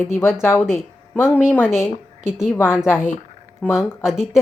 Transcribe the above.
दिवस जाऊ दे, मग मी म्हणेन किती वांज आहे. मग आदित्य.